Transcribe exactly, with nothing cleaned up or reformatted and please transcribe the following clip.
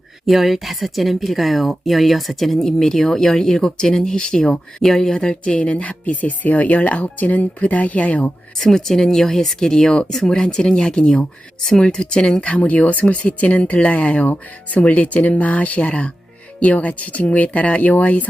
열다섯째는 빌가요, 열여섯째는 임멜이요, 열일곱째는 헤실이요, 열여덟째는 합비세스요, 열아홉째는 브다히야요, 스무째는 여헤스겔이요, 스물한째는 야긴이요, 스물두째는 가물이요, 스물셋째는 들라야요, 스물넷째는 마아시야라. 이와 같이 직무에 따라 여호와의